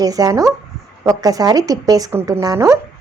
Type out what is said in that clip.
చేశాను. ఒక్కసారి తిప్పేసుకుంటున్నాను.